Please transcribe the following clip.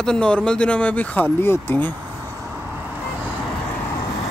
तो नॉर्मल दिनों में भी खाली होती हैं।